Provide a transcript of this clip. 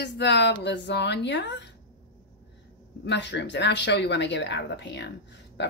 This is the lasagna mushrooms, and I'll show you when I get it out of the pan. But